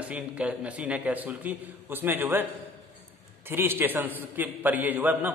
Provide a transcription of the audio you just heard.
Machine है capsule की, उसमें जो है 3 स्टेशन के पर ये जो है अपना।